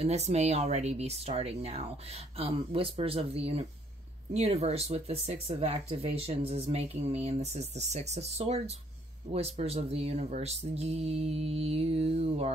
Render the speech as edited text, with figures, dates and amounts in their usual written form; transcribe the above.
And this may already be starting now. Whispers of the Universe with the Six of Activations is making me, and this is the Six of Swords, Whispers of the Universe. You are